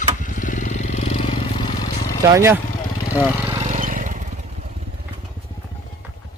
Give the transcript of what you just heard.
Chào anh nhá.